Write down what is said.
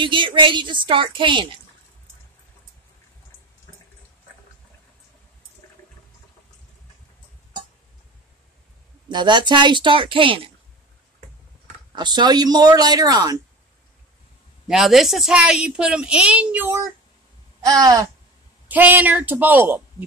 You get ready to start canning. Now that's how you start canning. I'll show you more later on. Now this is how you put them in your canner to boil them. You